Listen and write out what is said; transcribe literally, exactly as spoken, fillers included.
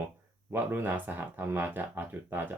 วรุณาสหธรรมาจะอจุตตาจะ